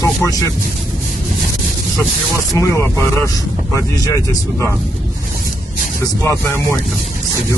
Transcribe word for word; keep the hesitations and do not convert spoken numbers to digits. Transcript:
Кто хочет, чтобы его смыло, прошу, подъезжайте сюда. Бесплатная мойка. Все дела.